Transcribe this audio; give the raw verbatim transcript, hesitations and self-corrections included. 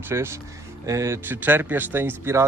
Czy, czy czerpiesz te inspiracje?